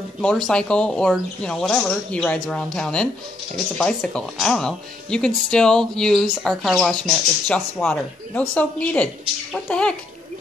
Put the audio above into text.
motorcycle or, you know, whatever he rides around town in. Maybe it's a bicycle. I don't know. You can still use our car wash mitt with just water. No soap needed. What the heck?